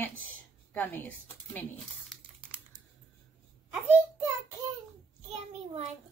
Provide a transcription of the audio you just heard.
Gummies, minis. I think that can give me one.